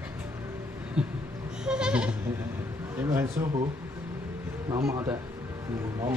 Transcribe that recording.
有没有很舒服？毛毛的。嗯，毛。